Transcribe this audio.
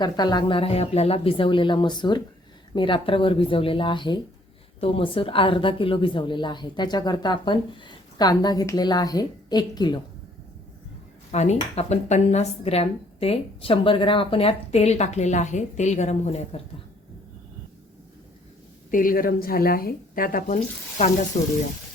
करता लागणार आहे आपल्याला भिजवलेला मसूर. मी रात्रभर भिजवलेला आहे तो मसूर, अर्धा किलो भिजवलेला आहे. त्याच्याकरता आपण कांदा घेतलेला आहे 1 किलो आणि आपण 50 ग्रॅम ते 100 ग्रॅम आपण यात तेल टाकलेलं आहे. तेल गरम होण्याकरता. तेल गरम झालं आहे, त्यात आपण कांदा सोडूया.